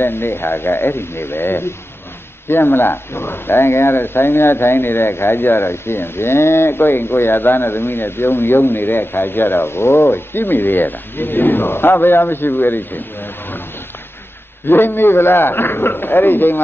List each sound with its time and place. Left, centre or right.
0.0 s speech: left
10.0 s speech: left
14.7 s speech: left